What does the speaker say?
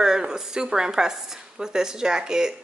Was super impressed with this jacket.